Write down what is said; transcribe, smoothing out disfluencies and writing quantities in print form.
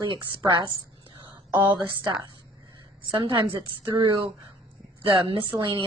Express all the stuff. Sometimes it's through the miscellaneous.